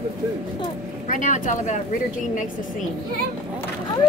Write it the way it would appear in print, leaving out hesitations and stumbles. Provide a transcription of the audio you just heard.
Right now it's all about Ritter Jean makes a scene.